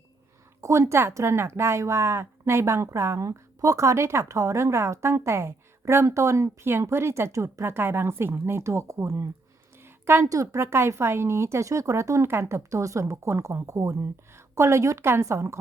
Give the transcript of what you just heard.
คุณจะตระหนักได้ว่าในบางครั้งพวกเขาได้ถักทอเรื่องราวตั้งแต่เริ่มต้นเพียงเพื่อที่จะจุดประกายบางสิ่งในตัวคุณ การจุดประกายไฟนี้จะช่วยกระตุ้นการเติบโตส่วนบุคคลของคุณ กลยุทธ์การสอนของ